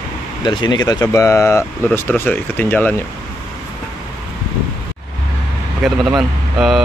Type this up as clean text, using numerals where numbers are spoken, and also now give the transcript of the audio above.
Dari sini kita coba lurus terus yuk, ikutin jalan yuk. Oke teman-teman,